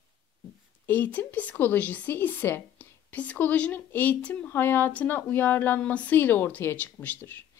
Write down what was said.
Eğitim psikolojisi ise psikolojinin eğitim hayatına uyarlanmasıyla ortaya çıkmıştır.